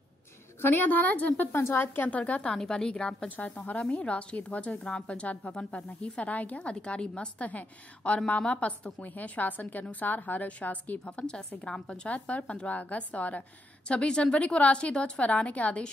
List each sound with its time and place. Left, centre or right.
0.6 s a woman's voice: left
1.5 s a woman's voice: left
2.0 s a woman's voice: left
2.5 s a woman's voice: centre
3.3 s a woman's voice: left
6.3 s a woman's voice: left
11.2 s a woman's voice: centre